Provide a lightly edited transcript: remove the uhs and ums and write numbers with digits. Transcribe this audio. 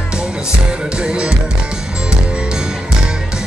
On a Saturday night.